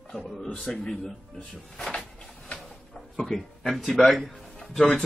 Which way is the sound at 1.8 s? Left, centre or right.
Centre.